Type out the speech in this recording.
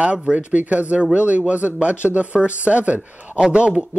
Average because there really wasn't much in the first 7. Although